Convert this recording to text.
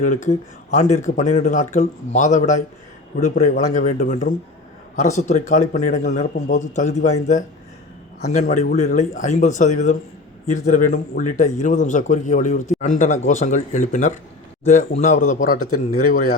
ஆண்டிற்கு 12 நாட்கள் மாதவிடாய் விடுமுறை வழங்க வேண்டும் என்றும், அரசு துறை காலி பணியிடங்கள் நிரப்பும் போது தகுதி வாய்ந்த அங்கன்வாடி ஊழியர்களை 50% ஈர்த்திட வேண்டும் உள்ளிட்ட 20 அம்ச கோரிக்கையை வலியுறுத்தி கண்டன கோஷங்கள் எழுப்பினர். இந்த உண்ணாவிரத போராட்டத்தின் நிறைவுரையாக.